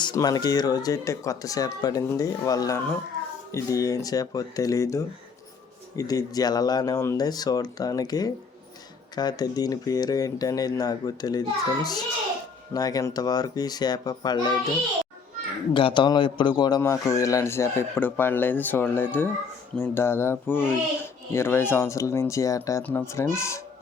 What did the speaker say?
మనకి ఈ రోజైతే కొత్త చేప పడింది వల్లను. ఇది ఏం చేప తెలియదు. ఇది జలలానే ఉంది చూడటానికి. కాకపోతే దీని పేరు ఏంటనేది నాకు తెలియదు ఫ్రెండ్స్. నాకు ఇంతవరకు ఈ చేప పడలేదు. గతంలో ఎప్పుడు కూడా మాకు ఇలాంటి చేప ఎప్పుడు పడలేదు, చూడలేదు. మేము దాదాపు 20 సంవత్సరాల నుంచి ఏటాడుతున్నాం ఫ్రెండ్స్.